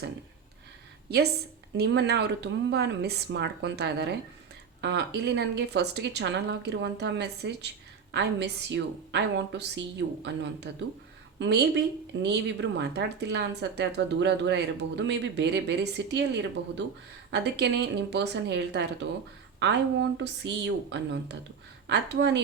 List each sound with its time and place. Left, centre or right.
1.7 s speech: right